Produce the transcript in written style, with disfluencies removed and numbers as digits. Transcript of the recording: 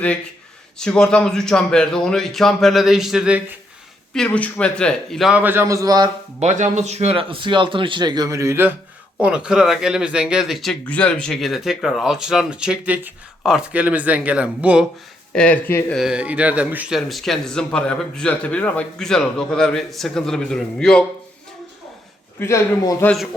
Sigortamız 3 amperdi. Onu 2 amperle değiştirdik. 1,5 metre ilave bacamız var. Bacamız şöyle ısı yalıtımın içine gömülüydü. Onu kırarak elimizden geldikçe güzel bir şekilde tekrar alçılarını çektik. Artık elimizden gelen bu. Eğer ki ileride müşterimiz kendi zımpara yapıp düzeltebilir ama güzel oldu. O kadar bir sıkıntılı bir durum yok. Güzel bir montaj.